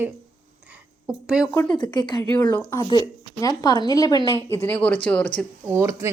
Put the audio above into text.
ഉപ്പയെ കൊണ്ട് ഇതൊക്കെ കഴിയുള്ളൂ. അത് ഞാൻ പറഞ്ഞില്ലേ പെണ്ണെ, ഇതിനെക്കുറിച്ച് കുറച്ച് ഓർത്ത്.